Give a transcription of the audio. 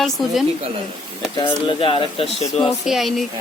খুঁজেন। এটা হলো যে আরেকটা শেডও আছে। স্মোকি আইনি।